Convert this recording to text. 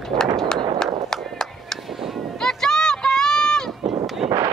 Good job, girl!